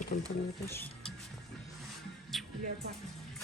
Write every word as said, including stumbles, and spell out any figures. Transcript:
Там поміряєш. Леопард.